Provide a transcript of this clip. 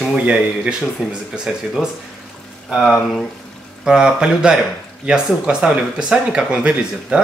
Почему я и решил с ними записать видос. Про палюдариум. Я ссылку оставлю в описании, как он выглядит, да.